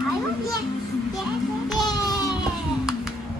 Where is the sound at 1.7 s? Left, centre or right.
Centre.